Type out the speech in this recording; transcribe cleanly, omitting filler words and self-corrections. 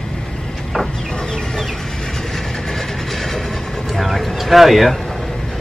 Now I can tell you,